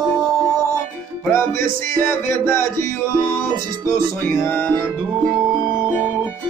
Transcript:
pra ver se é verdade ou se estou sonhando.